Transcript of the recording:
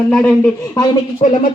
ఉన్నాడండి. ఆయనకి కులమ.